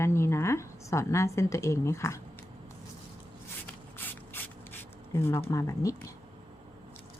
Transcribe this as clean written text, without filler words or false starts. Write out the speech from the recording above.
ด้านนี้นะ สอดหน้าเส้นตัวเองนี่ค่ะ ดึงล็อกมาแบบนี้